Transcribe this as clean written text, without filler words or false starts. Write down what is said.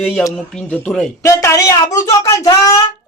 યાર, હું પીન જતો રહી. તે તારી આબરૂ ચોકન છે.